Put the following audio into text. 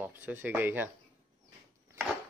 Một số series ha.